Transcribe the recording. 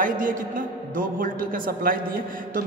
दिए कितना, 2 वोल्ट का सप्लाई दिए, तो।